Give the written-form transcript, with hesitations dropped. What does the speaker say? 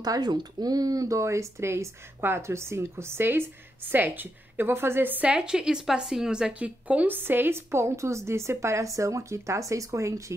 Tá junto. 1, 2, 3, 4, 5, 6, 7. Eu vou fazer 7 espacinhos aqui com 6 pontos de separação aqui, tá? 6 correntinhas.